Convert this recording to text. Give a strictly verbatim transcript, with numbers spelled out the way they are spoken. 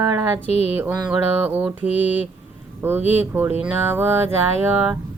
ची ओंघळ ओठी उगी खोडी नव जाय.